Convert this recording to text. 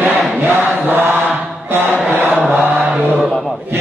များစွာ သတ္တဝါတို့။